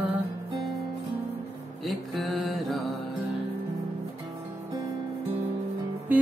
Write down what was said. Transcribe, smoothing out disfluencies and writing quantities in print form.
इकरार।